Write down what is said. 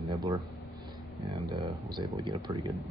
Nibbler, and was able to get a pretty good